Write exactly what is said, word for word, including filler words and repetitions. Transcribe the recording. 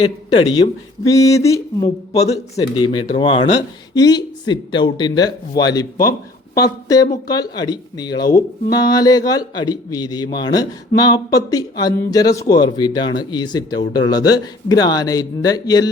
എട്ടടിയും വീതി മുപ്പത് സെൻറ്റിമീറ്ററുമാണ്. ഈ സിറ്റ് ഔട്ടിന്റെ വലിപ്പം പത്തേ മുക്കാൽ അടി നീളവും നാലേകാൽ അടി വീതിയുമാണ്. നാൽപ്പത്തി അഞ്ചര സ്ക്വയർ ഫീറ്റാണ് ഈ സിറ്റ് ഔട്ട് ഉള്ളത്. ഗ്രാനൈറ്റിന്റെ.